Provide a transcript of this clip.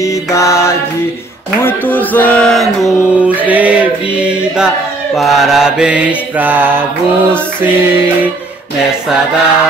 Muitos anos de vida, parabéns pra você nessa data.